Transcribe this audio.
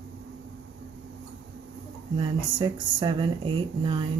And then 6, 7, 8, 9,